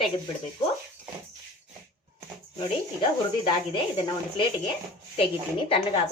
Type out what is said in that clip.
ತೆಗೆದ್ಬಿಡ್ಬೇಕು. ನೋಡಿ, ಈಗ ಹುರಿದಿದ್ದಾಗಿದೆ. ಇದನ್ನ ಒಂದು ಪ್ಲೇಟ್ಗೆ ತೆಗಿತೀನಿ ತಣ್ಣಗಾಗ.